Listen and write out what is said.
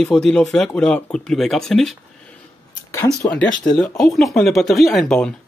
DVD-Laufwerk oder, gut, Blu-ray gab's hier nicht, kannst du an der Stelle auch nochmal eine Batterie einbauen.